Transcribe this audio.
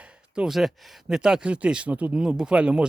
То вже не так критично. Тут, ну, буквально можна.